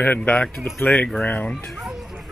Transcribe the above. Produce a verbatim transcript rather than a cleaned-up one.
Heading back to the playground.